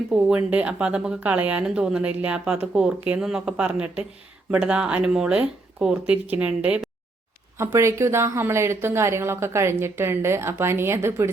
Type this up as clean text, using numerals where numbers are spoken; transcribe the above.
പൂവുണ്ട്. അപ്പോൾ അത് നമുക്ക് കളയാനും തോന്നണില്ല. അപ്പോൾ അത് കോർക്കേന്നൊക്കെ പറഞ്ഞിട്ട് ഇവിടെ ദാ അനുമോള് കോർത്തിരിക്കുന്നുണ്ട്. അപ്പോഴേക്കും ഇതാ നമ്മളെഴുത്തും കാര്യങ്ങളൊക്കെ കഴിഞ്ഞിട്ടുണ്ട്. അപ്പോൾ അനി അത്.